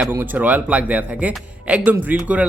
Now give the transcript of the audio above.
এবং হচ্ছে royal plug দেওয়া থাকে, একদম ড্রিল করে।